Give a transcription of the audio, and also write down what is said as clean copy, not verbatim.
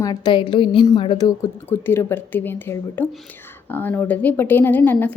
ಮಾಡ್ತಾಯಿದ್ಲು. ಇನ್ನೇನು ಮಾಡೋದು, ಕೂತಿರು ಬರ್ತೀವಿ ಅಂತ ಹೇಳಿಬಿಟ್ಟು ನೋಡಿದ್ವಿ. ಬಟ್ ಏನಂದರೆ ನನ್ನ.